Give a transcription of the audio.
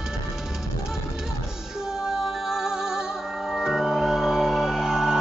Tan blanco.